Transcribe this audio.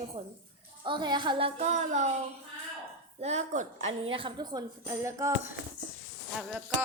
ทุกคน โอเคค่ะแล้วก็เรา แล้วก็กดอันนี้นะครับทุกคนแล้วก็